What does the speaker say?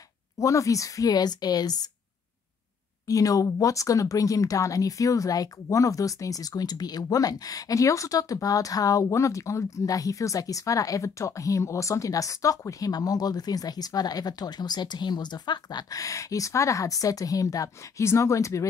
One of his fears is, you know, what's going to bring him down. And he feels like one of those things is going to be a woman. And he also talked about how one of the only things that he feels like his father ever taught him, or something that stuck with him among all the things that his father ever taught him, said to him, was the fact that his father had said to him that he's not going to be